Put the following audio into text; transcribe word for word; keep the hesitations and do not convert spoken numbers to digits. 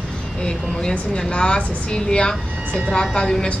Eh, como bien señalaba Cecilia, se trata de una